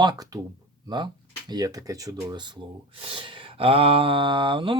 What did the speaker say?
Мактуб, да? Є таке чудове слово. Ну,